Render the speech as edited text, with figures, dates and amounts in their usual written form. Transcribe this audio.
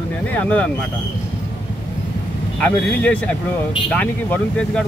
అని అన్నదన్నమాట. ఆమె రివీల్ చేసి ఇప్పుడు దానికి వరుణ్ తేజ్ గారు.